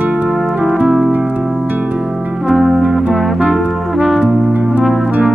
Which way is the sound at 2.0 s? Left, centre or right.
Centre.